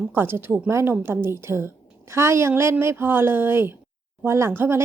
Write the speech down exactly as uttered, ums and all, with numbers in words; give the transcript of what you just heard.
ก่อนจะถูกแม่นมตำหนิเถอะ ข้ายังเล่นไม่พอเลย วันหลังค่อยมาเล่น